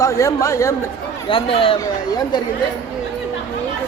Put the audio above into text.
ఏమ్మా, ఏం జరిగింది?